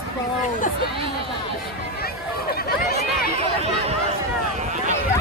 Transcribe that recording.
Balls.